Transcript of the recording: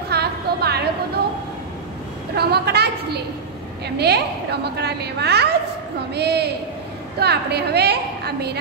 ખાસ તો બાળકો તો રમકડા જ લે, એમને રમકડા લેવા જ ગમે. તો આપણે હવે આ મેળા.